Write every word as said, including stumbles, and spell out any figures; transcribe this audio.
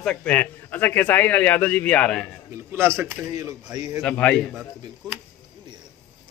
सकते हैं। अच्छा, खेसारी लाल यादव जी भी आ रहे हैं। बिल्कुल आ सकते हैं, ये लोग भाई हैं, सब भाई हैं। बात तो बिल्कुल।